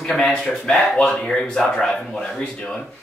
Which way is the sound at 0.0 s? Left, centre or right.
Centre.